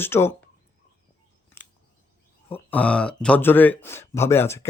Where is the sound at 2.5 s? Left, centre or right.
Centre.